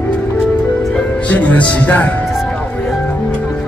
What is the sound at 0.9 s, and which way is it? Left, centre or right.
Speech, centre.